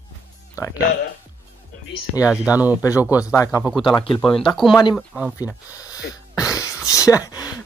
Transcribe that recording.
Stai, Da, da. În vis. Ia zi, dar nu pe jocul ăsta, stai că am făcut la kill pe mine. Dar cum anime? În fine. Ce?